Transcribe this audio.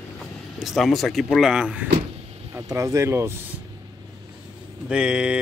Estamos aquí por la atrás de los de